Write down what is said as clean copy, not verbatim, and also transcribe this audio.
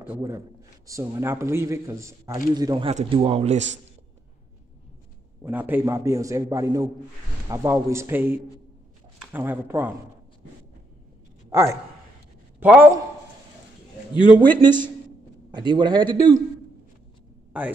Or whatever. So, and I believe it because I usually don't have to do all this when I pay my bills. Everybody know I've always paid. I don't have a problem. All right. Paul, you the witness. I did what I had to do. All right.